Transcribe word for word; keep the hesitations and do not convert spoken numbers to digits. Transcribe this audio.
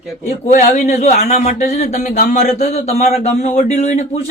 એ કોઈ આવીને જો આના માટે છે ને, તમે ગામમાં રહેતા હોય તો તમારા ગામનો વડીલ હોય એને પૂછાય.